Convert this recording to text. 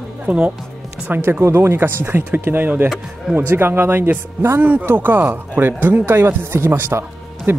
この三脚をどうにかしないといけないので、もう時間がないんです。なんとかこれ分解はできました。で、